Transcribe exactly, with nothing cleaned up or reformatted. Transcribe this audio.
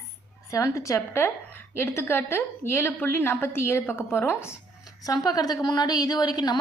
Seventh chapter எடுத்துக்காட்டு ஏழு புள்ளி நாற்பத்தி ஏழு பார்க்க போகிறோம். சம் பார்க்கறதுக்கு முன்னாடி இது வரைக்கும் நம்ம.